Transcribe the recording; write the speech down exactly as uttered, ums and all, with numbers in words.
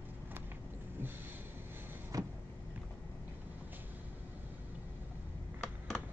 (no speech)